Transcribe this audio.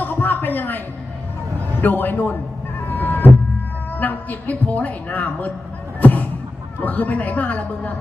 สุขภาพเป็นยังไง ดูไอ้นุ่น นั่งจิบลิโพแล้วไอ้หน้ามืด เมื่อคืนไปไหนมาละมึงอะ